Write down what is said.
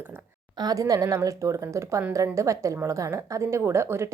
ആദ്യം തന്നെ നമ്മൾ ഇട്ട് കൊടുക്കുന്നത് ഒരു 12 വറ്റൽമുളകാണ്. അതിന്റെ കൂടെ ഒരു